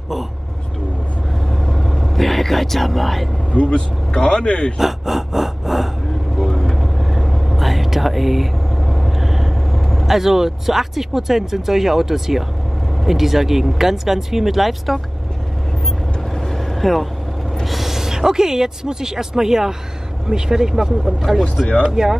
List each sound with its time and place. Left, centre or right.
1.5 s vehicle: centre
3.7 s speech: left
4.7 s speech: centre
6.4 s vehicle: centre
9.8 s vehicle: centre
10.0 s speech: centre
16.3 s vehicle: centre
17.6 s speech: centre
21.8 s speech: right